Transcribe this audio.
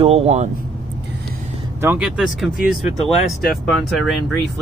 Dual 1. Don't get this confused with the last Def Bonce I ran briefly.